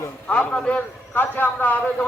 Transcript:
আপনাদের কাছে আমরা আবেদন।